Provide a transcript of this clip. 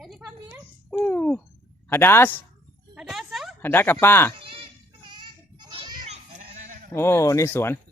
Can you come here? อู้ฮาดัส Hadasa? ฮาดัสกับป้า โอ้ นี่สวน